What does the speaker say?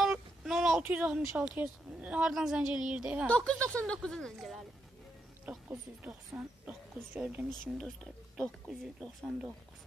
0666-ya hardan zəng eləyirdi? Hə. 999-a zəng elədi. 999 gördüyünüz kimi dostlar, 999.